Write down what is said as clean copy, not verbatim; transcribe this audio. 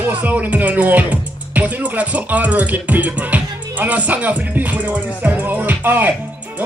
Most of them don't know, but it look like some hard-working people. And I sang for the people that when this time work hard.